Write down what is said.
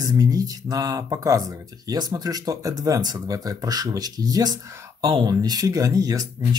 Изменить на показывать их. Я смотрю, что Advanced в этой прошивочке yes, а он нифига не ест.